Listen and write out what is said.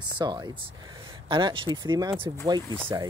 Sides. And actually, for the amount of weight you save,